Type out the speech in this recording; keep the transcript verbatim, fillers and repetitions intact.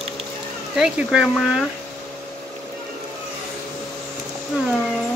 Thank you, Grandma. Aww.